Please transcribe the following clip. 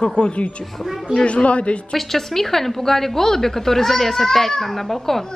Какое личико. Не сладость. Мы сейчас с Михаилом пугали голубя, который залез опять нам на балкон.